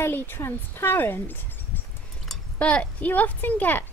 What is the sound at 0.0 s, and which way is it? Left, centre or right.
A woman's voice, left.